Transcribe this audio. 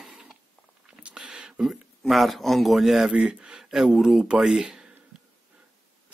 Már angol nyelvű európai.